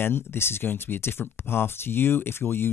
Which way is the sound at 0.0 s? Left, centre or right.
Left.